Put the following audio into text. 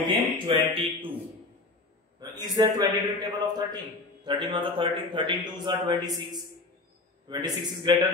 Became 22. Now, is there 22 in table of 13? 13 ones are 13, 13 twos are 26. 26 is greater